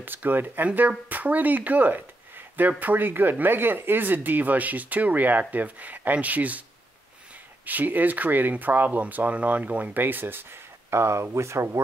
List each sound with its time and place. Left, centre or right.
0.0 s speech: right
7.6 s speech: right
10.9 s speech: right